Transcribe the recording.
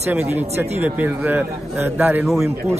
Insieme di iniziative per dare nuovo impulso.